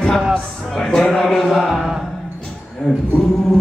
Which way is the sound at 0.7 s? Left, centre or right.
Centre.